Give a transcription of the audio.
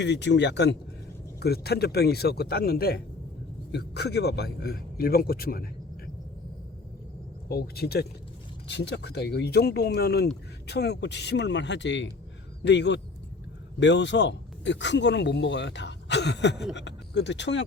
지금 약간 그 탄저병이 있어갖고 땄는데 크기 봐봐. 일반 고추만 해. 진짜 진짜 크다 이거. 이 정도면은 청양고추 심을만 하지. 근데 이거 매워서 큰 거는 못 먹어요 다. 근데 청양.